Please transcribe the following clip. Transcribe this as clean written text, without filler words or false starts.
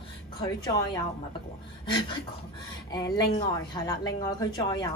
佢再有唔係不過，另外係啦，另外佢再有。